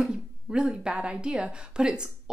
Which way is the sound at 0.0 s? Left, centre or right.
Centre.